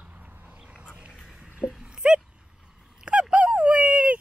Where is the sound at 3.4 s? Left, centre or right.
Right.